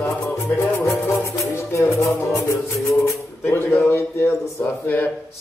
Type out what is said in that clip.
A mão. Como é que é o refrão? Estenda a mão, meu Senhor, pois não entendo sua fé.